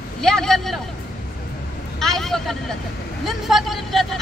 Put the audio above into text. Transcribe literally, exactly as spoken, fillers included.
ሊያገለው አይፈቀድለትም። ልንፈቅድለት።